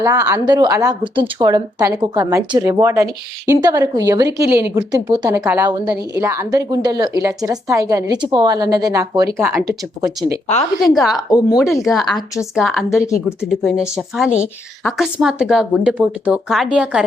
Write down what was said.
అలా అందరూ అలా గుర్తుంచుకోవడం తనకు ఒక మంచి రివార్డ్ అని, ఇంతవరకు ఎవరికీ లేని గుర్తింపు తనకు అలా ఉందని, ఇలా అందరి గుండెల్లో ఇలా చిరస్థాయిగా నిలిచిపోవాలన్నదే నా కోరిక అంటూ చెప్పుకొచ్చింది. ఆ విధంగా ఓ మోడల్ గా, యాక్ట్రెస్ గా అందరికీ గుర్తుండిపోయిన షెఫాలి అకస్మాత్తుగా గుండెపోటుతో కార్డియాక్